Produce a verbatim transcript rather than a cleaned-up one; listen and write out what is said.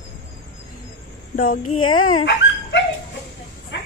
Doggy है।